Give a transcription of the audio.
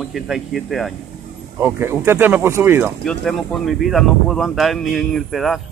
87 años. Ok. ¿Usted teme por su vida? Yo temo por mi vida, no puedo andar ni en el pedazo.